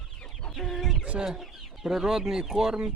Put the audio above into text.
Це природний корм.